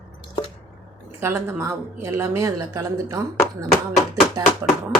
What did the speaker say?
கலந்த மாவு எல்லாமே அதில் கலந்துட்டோம். அந்த மாவை எடுத்து டேப் பண்ணுறோம்.